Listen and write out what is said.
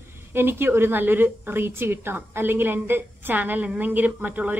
എനിക്ക് ഒരു നല്ലൊരു റീച്ച് കിട്ടണം, അല്ലെങ്കിൽ എന്റെ ചാനൽ എന്നെങ്കിലും മറ്റുള്ളവർ.